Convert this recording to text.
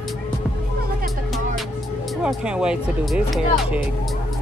Look at the cars. Ooh, I can't wait to do this hair check.